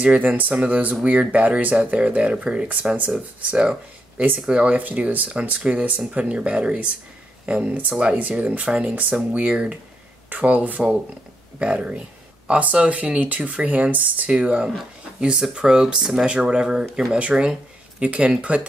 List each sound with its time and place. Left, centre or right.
0.0 s speech: right; by 16.3 s centre
16.3 s speech: centre